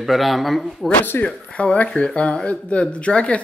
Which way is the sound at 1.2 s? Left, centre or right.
Left.